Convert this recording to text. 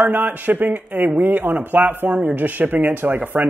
Are not shipping a Wii on a platform, you're just shipping it to like a friend